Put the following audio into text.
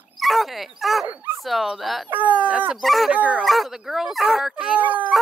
Okay, so that's a boy and a girl. So the girl's barking.